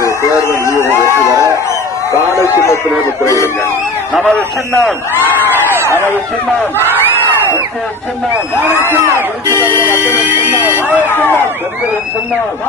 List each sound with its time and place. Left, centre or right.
0.0 s a sound: left
2.3 s speech: left
4.1 s a man's voice: centre
5.5 s a sound: right
8.7 s speech: left
10.2 s buzzer: right
11.1 s speech: left